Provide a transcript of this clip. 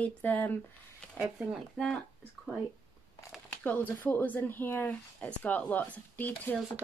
Them, everything like that. It's got loads of photos in here. It's got lots of details about.